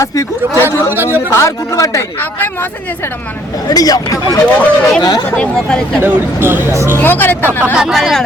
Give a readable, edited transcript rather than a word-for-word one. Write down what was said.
పీకు చేయి చూడు. 6 కుట్లు పడ్డాయి. అబ్బాయి మోసం చేశాడమ్మా. మోకాలు.